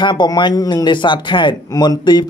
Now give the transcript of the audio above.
ខាងប្រមាញ់និងនេសាទខេត្ត មន្ទីរ